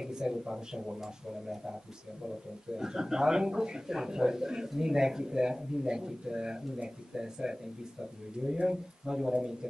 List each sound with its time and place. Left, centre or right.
0.0 s a man's voice: centre
2.8 s a man's voice: centre